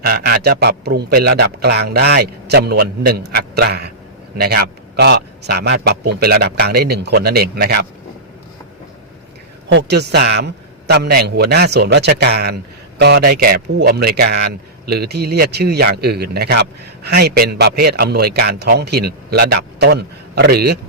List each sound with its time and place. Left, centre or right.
0.0 s a man's voice: right
9.6 s a man's voice: right